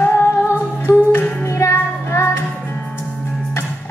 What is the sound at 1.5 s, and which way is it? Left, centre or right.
Music, left.